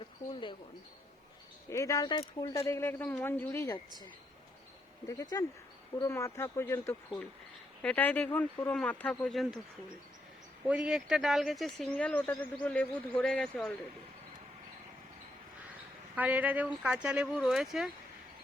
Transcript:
ফুল দেখুন, এই ডালটায় ফুলটা দেখলে একদম মন জুড়িয়ে যাচ্ছে। দেখেছেন, পুরো মাথা পর্যন্ত ফুল। এটাই দেখুন, পুরো মাথা পর্যন্ত ফুল। ওইদিকে একটা ডাল গেছে সিঙ্গেল, ওটাতে দুটো লেবু ধরে গেছে অলরেডি। আর এটা দেখুন কাঁচা লেবু রয়েছে।